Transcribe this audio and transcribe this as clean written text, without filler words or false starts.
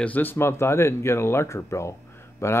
Is this month I didn't get an electric bill, but